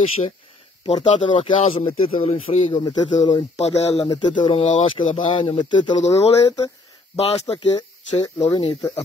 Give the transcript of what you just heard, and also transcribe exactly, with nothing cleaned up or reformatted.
Pesce, portatevelo a casa, mettetevelo in frigo, mettetevelo in padella, mettetevelo nella vasca da bagno, mettetelo dove volete, basta che ce lo venite a